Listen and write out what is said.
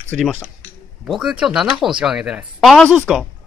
釣りました？僕今日7本しか上げてないです。ああ、そうっすか。